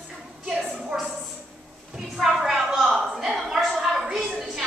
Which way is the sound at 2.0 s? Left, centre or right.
Centre.